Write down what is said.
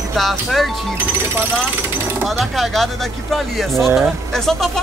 Que tá certinho, porque pra dar cagada daqui pra ali. É só tá.